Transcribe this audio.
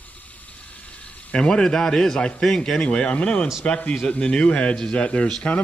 And what that is, I think, anyway, I'm going to inspect these, the new heads, is that there's kind of